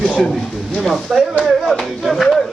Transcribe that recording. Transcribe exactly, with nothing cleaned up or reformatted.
Spieszymy się. Nie ma. Wstajemy, idziemy!